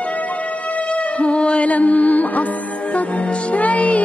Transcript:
ولم أصطد شيئا.